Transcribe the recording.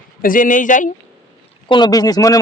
যে নেই যাই কোনো বিজনেস মনে।